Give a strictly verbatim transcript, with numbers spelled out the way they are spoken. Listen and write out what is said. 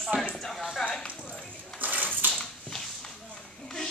Stop crying.